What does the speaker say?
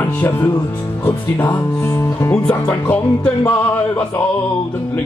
Mancher Wirt rümpft die Nase und sagt, wann kommt denn mal was ordentlich?